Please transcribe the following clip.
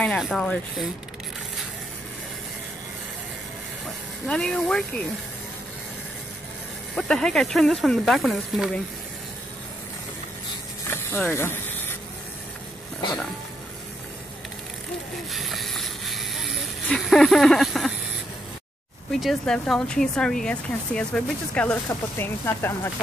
At Dollar Tree. What? Not even working. What the heck? I turned this one, the back one is moving. Oh, there we go. Wait, hold on. We just left Dollar Tree. Sorry you guys can't see us, but we just got a little couple things. Not that much.